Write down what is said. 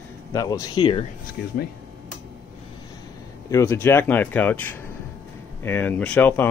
That was here, excuse me. It was a jackknife couch, and Michelle found